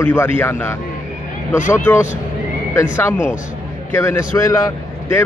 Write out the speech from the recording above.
Bolivariana. Nosotros pensamos que Venezuela debe